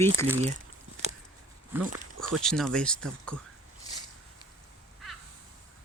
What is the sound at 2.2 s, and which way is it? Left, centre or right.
Speech, centre.